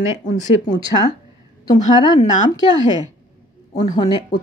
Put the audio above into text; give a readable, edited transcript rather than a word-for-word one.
ने उनसे पूछा, तुम्हारा नाम क्या है? उन्होंने।